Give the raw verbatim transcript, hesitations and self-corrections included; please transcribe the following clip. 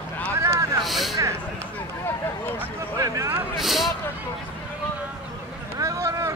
Paráda, pojďte.